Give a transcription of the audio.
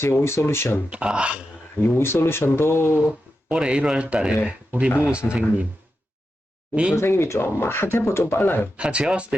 이제 오이솔루션. 아, 이 오이솔루션도 올해 1월 달에 네. 우리 무 선생님 선생님이 좀 한 템포 좀 빨라요. 제가 봤을 때.